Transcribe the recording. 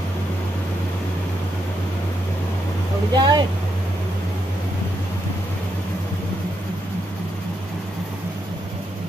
उठ जाए।